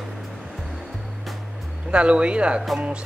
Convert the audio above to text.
Chúng ta lưu ý là không.